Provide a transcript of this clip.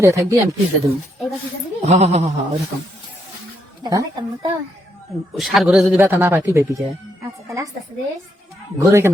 থাকবি, আমি পিস দিয়ে দেবো। এইবার পিজা দিবি? হ্যাঁ হ্যাঁ হ্যাঁ হ্যাঁ, ওইরকম। ব্যথা পাইতাম না তো? সার ঘরে যদি ব্যথা না পায় তুই পাইবি কে? আচ্ছা, তাহলে আস্তে আস্তে দিস. ঘরে।